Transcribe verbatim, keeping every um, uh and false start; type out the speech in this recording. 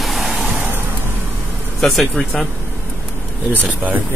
Does that say three ten? It is expired.